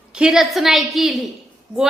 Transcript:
खीरच नाही केली.